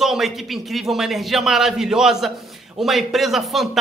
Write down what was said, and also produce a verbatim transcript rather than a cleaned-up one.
Uma equipe incrível, uma energia maravilhosa, uma empresa fantástica.